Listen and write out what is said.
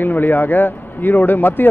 வழியாக ஈரோடு மத்திய